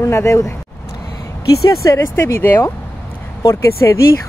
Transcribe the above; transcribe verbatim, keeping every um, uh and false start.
Una deuda. Quise hacer este video porque se dijo.